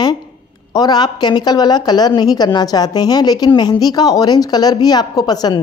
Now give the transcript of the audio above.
और आप केमिकल वाला कलर नहीं करना चाहते हैं, लेकिन मेहंदी का ऑरेंज कलर भी आपको पसंद।